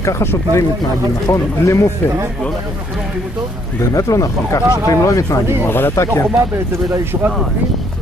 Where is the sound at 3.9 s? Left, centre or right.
Left.